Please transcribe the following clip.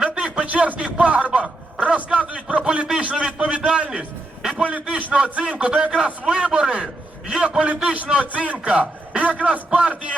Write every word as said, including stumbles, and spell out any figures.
На тих Печерських пагорбах розказують про політичну відповідальність і політичну оцінку, то якраз вибори є політична оцінка. І якраз партії.